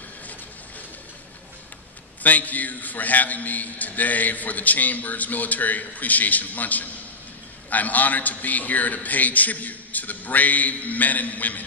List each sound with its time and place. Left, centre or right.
2.2 s a man's voice: left